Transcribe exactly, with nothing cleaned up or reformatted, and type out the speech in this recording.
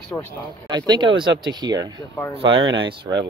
Store stock. I think I was up to here. Yeah, Fire and Fire and Ice, Red.